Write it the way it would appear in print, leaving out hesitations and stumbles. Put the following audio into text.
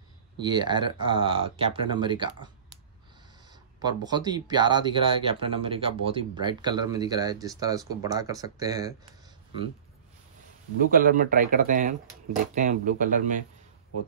ये captain America पर बहुत ही प्यारा दिख रहा है। कैप्टन अमेरिका बहुत ही ब्राइट कलर में दिख रहा है। जिस तरह इसको बड़ा कर सकते हैं, ब्लू कलर में ट्राई करते हैं, देखते हैं ब्लू कलर में।